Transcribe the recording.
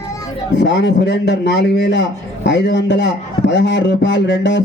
సాన సురేందర్ 4516 రూపాయలు రెండవ.